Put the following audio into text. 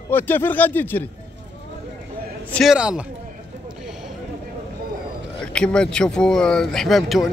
وانت فين غادي تجري؟ سير الله. كما تشوفوا الحباب.